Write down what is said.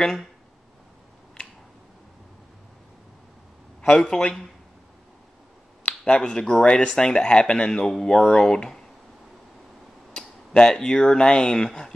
Hopefully, that was the greatest thing that happened in the world. That your name,